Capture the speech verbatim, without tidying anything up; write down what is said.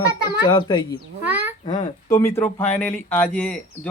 ચહક થઈ ગઈ. હા. હા, તો મિત્રો, ફાઇનલી આજે જો.